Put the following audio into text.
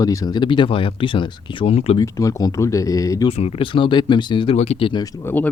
Ya da bir defa yaptıysanız ki çoğunlukla büyük ihtimal kontrol de ediyorsunuzdur. Sınavda etmemişsinizdir, vakit yetmemiştir. Olabilir.